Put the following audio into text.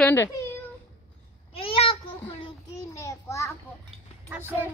Twende. Hiyo kuku nyingine kwa hapo.